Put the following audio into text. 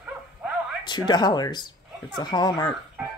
$2. It's a Hallmark.